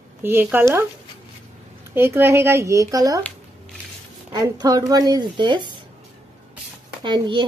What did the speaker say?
ये कलर, एक रहेगा ये colour, and third one is this, and ये।